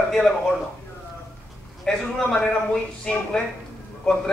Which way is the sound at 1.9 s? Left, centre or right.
Centre.